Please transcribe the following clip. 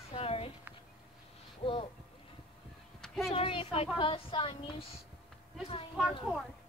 Sorry. Well, sorry if I cuss. I'm used. This is parkour.